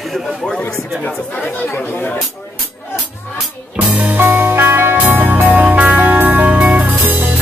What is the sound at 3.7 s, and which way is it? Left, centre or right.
Music, right.